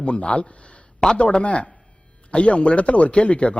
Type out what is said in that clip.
முன்னால் பார்த்த உடனே, ஐயா உங்களிடத்துல ஒரு கேள்வி கேட்கணும்.